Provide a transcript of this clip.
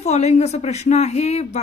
Following असा प्रश्न आहे.